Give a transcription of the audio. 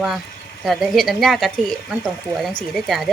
ว่าถ้าได้เฮ็ดน้ำยากะทิมันต้องคั่วจั่งซี้เด้อจ้าเด้อ